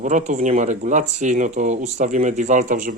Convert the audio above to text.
Obrotów, nie ma regulacji, no to ustawimy DeWalta, żeby